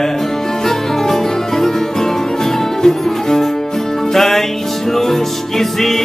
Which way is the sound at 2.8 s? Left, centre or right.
Centre.